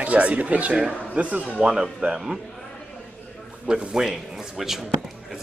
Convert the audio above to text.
Yeah, you can see this is one of them with wings, which is